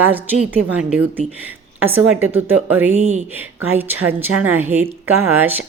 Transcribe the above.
प्रकारची इथे भांडी होती. असं वाटत होतं, अरे काय छान छान आहेत, काश.